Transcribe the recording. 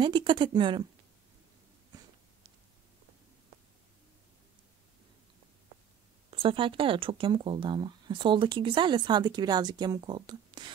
Dikkat etmiyorum. Bu seferkiler de çok yamuk oldu ama. Soldaki güzel de sağdaki birazcık yamuk oldu.